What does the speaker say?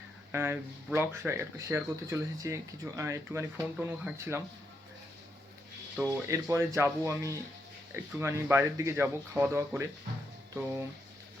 Blog share করতে চলে এসেছি। কিছু একটুখানি ফোন টোনও ঘাঁটছিলাম। তো এরপরে যাব আমি একটুখানি বাইরের দিকে যাব খাওয়া দাওয়া করে। তো।